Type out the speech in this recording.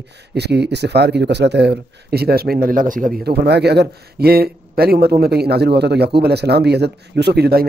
इसकी इस्तिग़फ़ार की जो कसरत है, और इसी तरह इसमें इन्ना लिल्लाह का सीगा भी है। तो फरमाया कि अगर ये पहली उम्मतों में कहीं नाजिल हुआ होता तो याकूब अलैहिस्सलाम भी हज़रत यूसुफ़ की जुदाई में।